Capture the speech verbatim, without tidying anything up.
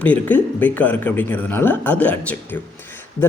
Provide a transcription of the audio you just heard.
எப்படி இருக்குது? பிக்காக இருக்குது அப்படிங்கிறதுனால அது அட்ஜெக்டிவ். த.